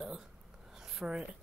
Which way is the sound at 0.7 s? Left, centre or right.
Centre.